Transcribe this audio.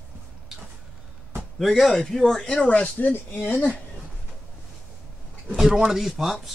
There you go. If you are interested in either one of these pops,